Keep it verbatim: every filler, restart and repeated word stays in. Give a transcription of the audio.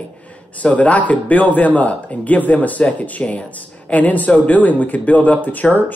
so that I could build them up and give them a second chance. And in so doing, we could build up the church.